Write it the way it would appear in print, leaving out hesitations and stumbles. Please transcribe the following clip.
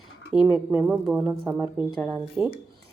ఈమెకు మేము బోనం సమర్పించడానికి.